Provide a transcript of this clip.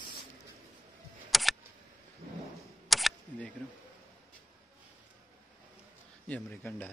देख रहे हो, ये अमेरिकन।